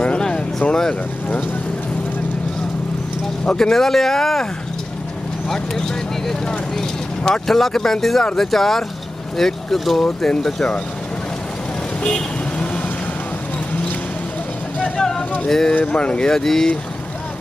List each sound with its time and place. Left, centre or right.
0.0 s a sound: left
3.4 s speech: left
3.7 s speech: centre
6.4 s vehicle: centre
8.4 s speech: centre
12.1 s vehicle: left
15.0 s vehicle: centre
15.4 s speech: centre
15.8 s speech: left